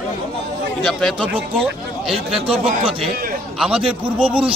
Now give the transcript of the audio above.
এটা প্রেতপক্ষ। এই প্রেতপক্ষতে আমাদের পূর্বপুরুষ।